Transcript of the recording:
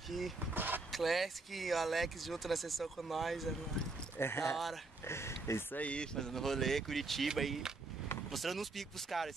Aqui, Classic, o Alex junto na sessão com nós, é nóis. Da hora. É isso aí, fazendo rolê, Curitiba aí, mostrando uns picos pros caras.